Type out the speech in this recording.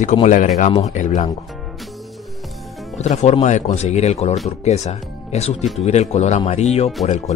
Así como le agregamos el blanco. Otra forma de conseguir el color turquesa es sustituir el color amarillo por el color.